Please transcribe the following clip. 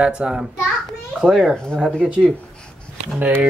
That time. Claire, I'm going to have to get you. No.